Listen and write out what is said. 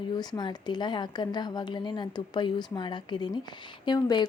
Use ಮಾಡ್ತಿಲ್ಲ, ಯಾಕಂದರೆ ಆವಾಗಲೇ ನಾನು ತುಪ್ಪ ಯೂಸ್ ಮಾಡಾಕಿದ್ದೀನಿ. ನೀವು ಬೇಕು.